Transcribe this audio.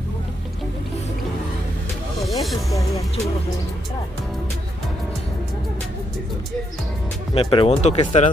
Por eso es que habían churros de entrar. Me pregunto qué estarán.